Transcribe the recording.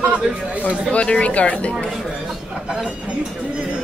Or buttery garlic.